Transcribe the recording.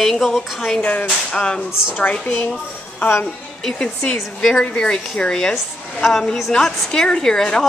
Bengal kind of striping. You can see he's very, very curious. He's not scared here at all.